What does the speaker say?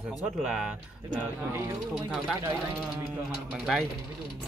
Sản xuất là không thao tác bằng tay.